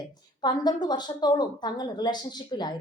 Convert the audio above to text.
12 വർഷത്തോളം തങ്ങൾ റിലേഷൻഷിപ്പിലായിരുന്നു.